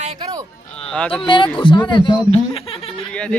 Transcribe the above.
करो। हाँ, तो तुम मेरे घुसा देते हो। दूरी है।